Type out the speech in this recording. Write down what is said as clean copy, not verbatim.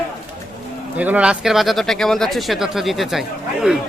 এগুলোর আজকের বাজার দরটা কেমন যাচ্ছে সে তথ্য দিতে চাই।